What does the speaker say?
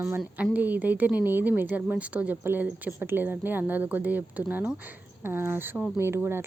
అంటే ఇదైతే నేను ఏది మెజర్మెంట్స్తో చెప్పట్లేదండి, అందాజ కొద్దీ చెప్తున్నాను. సో మీరు కూడా.